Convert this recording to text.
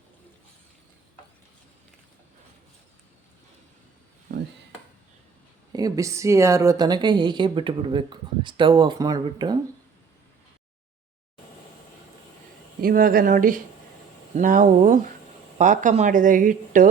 ಈಗ ಬಿಸಿ ಆರುವ ತನಕ ಹೀಗೆ ಬಿಟ್ಟು ಬಿಡಬೇಕು, ಸ್ಟವ್ ಆಫ್ ಮಾಡಿಬಿಟ್ಟು. ಇವಾಗ ನೋಡಿ, ನಾವು ಪಾಕ ಮಾಡಿದ ಹಿಟ್ಟು.